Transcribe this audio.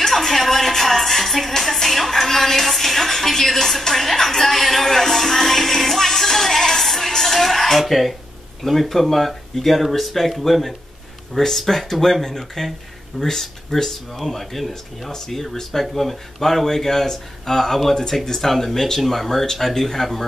You don't care what it costs. Take the casino, Armani Moschino. If you're the Supreme, then I'm Diana Ross. White to the left, sweet to the right. Okay, let me put my, you gotta respect women. Respect women, okay? Oh my goodness, can y'all see it? Respect women. By the way, guys, I want to take this time to mention my merch. I do have merch.